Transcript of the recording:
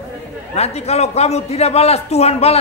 Nanti kalau kamu tidak balas, Tuhan balas.